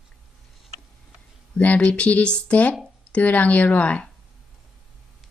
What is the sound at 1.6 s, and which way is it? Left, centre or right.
Speech, left.